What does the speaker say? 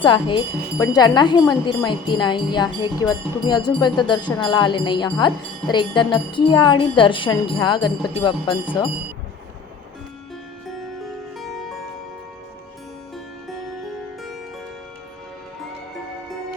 आहे. पण ज्यांना हे मंदिर माहिती नाही आहे किंवा तुम्ही अजूनपर्यंत दर्शनाला आले नाही आहात तर एकदा नक्की या आणि दर्शन घ्या गणपती बाप्पांचं.